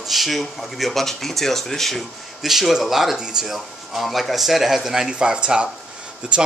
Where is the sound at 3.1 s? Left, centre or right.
Centre.